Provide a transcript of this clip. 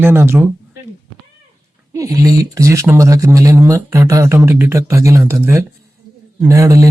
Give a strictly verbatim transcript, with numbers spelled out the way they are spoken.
ಏನಾದರೂ ಇಲ್ಲಿ register number ಹಾಕಿದ್ಮೇಲೆ ನಿಮ್ಮ data automatic detect ಆಗಿಲ್ಲ ಅಂತಂದರೆ ನ್ಯಾಡಲ್ಲಿ.